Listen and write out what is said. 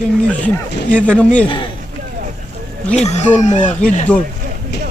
Ijjen iḍlem-it. Ɣi ḍḍulm, ɣi ḍḍulm.